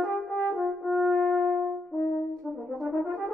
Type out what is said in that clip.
(no speech)